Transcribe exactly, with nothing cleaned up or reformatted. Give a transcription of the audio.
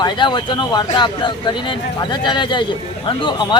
વાયદા વચનો વાર્તા આપતા કરીને પાછા ચાલ્યા જાય છે, પરંતુ અમારે.